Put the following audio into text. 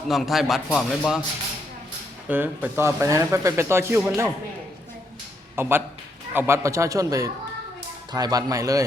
น้องถ่ายบัตรพร้อมเลยบ่ เออ ไปต่อ ไปไหน ไปต่อคิวเพิ่นเร็ว เอาบัตรประชาชนไปถ่ายบัตรใหม่เลย